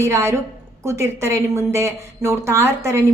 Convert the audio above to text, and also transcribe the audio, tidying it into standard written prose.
ರಾಯರು ಕೂತಿರ್ತಾರೆ ನಿಮ್ಮ ಮುಂದೆ, ನೋಡ್ತಾ ಇರ್ತಾರೆ.